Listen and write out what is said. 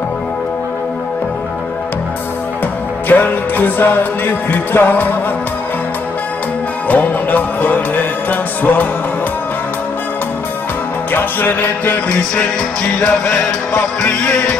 Quelques années plus tard, on apprenait un soir qu'un chaîne était brisé, qu'il n'avait pas plié.